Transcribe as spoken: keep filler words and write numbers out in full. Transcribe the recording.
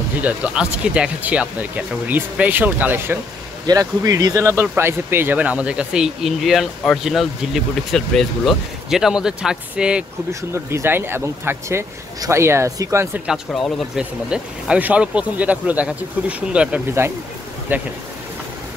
হৃদয়। তো আজকে দেখাচ্ছি আপনাদেরকে একটা স্পেশাল কালেকশন, যেটা খুবই রিজনেবল প্রাইসে পেয়ে যাবেন আমাদের কাছে এই ইন্ডিয়ান অরিজিনাল দিল্লি বুটিক্সের ড্রেসগুলো, যেটার মধ্যে থাকছে খুবই সুন্দর ডিজাইন এবং থাকছে সিকোয়েন্সের কাজ করা অল ওভার ড্রেসের মধ্যে। আমি সর্বপ্রথম যেটা খুলে দেখাচ্ছি, খুবই সুন্দর একটা ডিজাইন, দেখেন।